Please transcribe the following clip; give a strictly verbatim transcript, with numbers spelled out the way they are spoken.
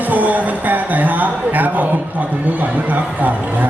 โชว์แฟนๆหน่อยฮะ ครับผม ถอดถุงมือก่อนนะครับอ่านะฮะ